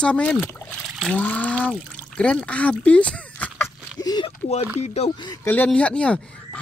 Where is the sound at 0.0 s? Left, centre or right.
Left.